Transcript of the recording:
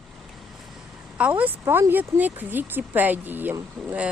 А ось пам'ятник Вікіпедії.